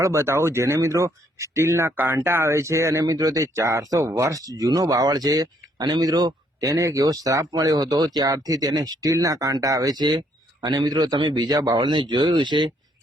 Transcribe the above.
બતાવો જેને મિત્રો સ્ટીલના કાંટા આવે છે અને મિત્રો તે 400 વર્ષ જૂનો બાવળ છે. અને મિત્રો તેને એક એવો શ્રાપ મળ્યો હતો, ત્યારથી તેને સ્ટીલના કાંટા આવે છે. અને મિત્રો તમે બીજા બાવળને જોયું છે.